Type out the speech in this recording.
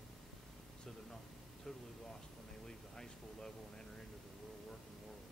So they're not totally lost when they leave the high school level and enter into the real working world.